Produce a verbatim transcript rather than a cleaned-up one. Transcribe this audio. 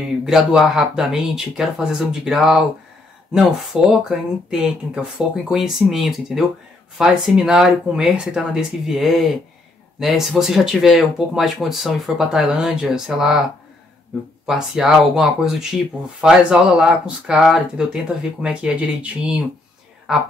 Graduar rapidamente, quero fazer exame de grau. Não, foca em técnica, foca em conhecimento, entendeu? Faz seminário com o mestre tailandês que vier, né? Se você já tiver um pouco mais de condição e for pra Tailândia, sei lá, passear, alguma coisa do tipo, faz aula lá com os caras, entendeu? Tenta ver como é que é direitinho.